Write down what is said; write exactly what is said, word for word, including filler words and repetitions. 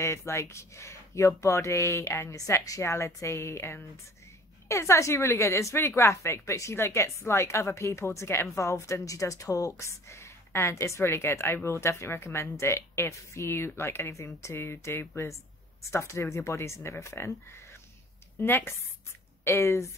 Like your body and your sexuality, and it's actually really good. It's really graphic, but she like gets like other people to get involved and she does talks, and it's really good. I will definitely recommend it if you like anything to do with stuff to do with your bodies and everything. Next is